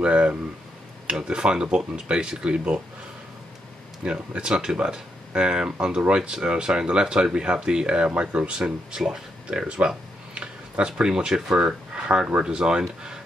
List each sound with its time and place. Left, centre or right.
0.0 s speech: right
1.0 s speech: centre
4.0 s speech: right
8.6 s speech: right
9.5 s speech: right
11.0 s speech: centre